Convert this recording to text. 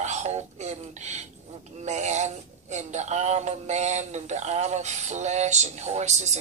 Hope in man, in the arm of man, in the arm of flesh and horses.